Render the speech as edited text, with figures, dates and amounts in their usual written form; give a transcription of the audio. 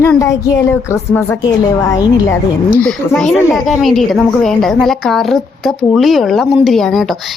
ഉണ്ടാക്കിയാലോ? ക്രിസ്മസ് ഒക്കെ അല്ലേ, വൈനില്ലാതെ എന്ത് വൈൻ ഉണ്ടാക്കാൻ വേണ്ടിയിട്ട് നമുക്ക് വേണ്ടത് നല്ല കറുത്ത പുളിയുള്ള മുന്തിരിയാണ് കേട്ടോ.